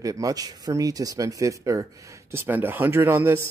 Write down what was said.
Bit much for me to spend 50 or to spend 100 on this.